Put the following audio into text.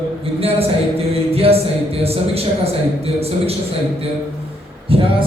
विज्ञान साहित्य, इतिहास साहित्य, समीक्षा साहित्य ह्या.